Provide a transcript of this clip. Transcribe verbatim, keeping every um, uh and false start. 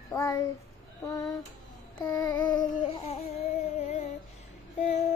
One, one, three.